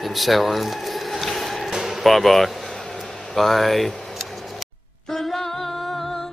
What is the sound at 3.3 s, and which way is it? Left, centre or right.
Speech, centre.